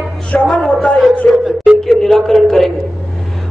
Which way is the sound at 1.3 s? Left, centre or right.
Centre.